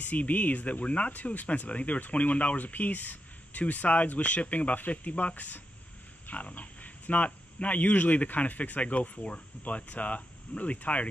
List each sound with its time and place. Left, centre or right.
0.0 s speech: left
6.3 s speech: left